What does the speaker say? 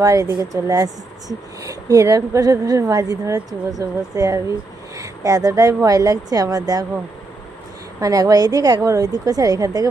আবার এদিকে চলে আসছি। এরকম করে করে বাজি ধরাচ্ছি বসে বসে আমি, এতটাই ভয় লাগছে আমার। দেখো মানে একবার এদিক একবার ওইদিক করছে, আর এখান থেকে।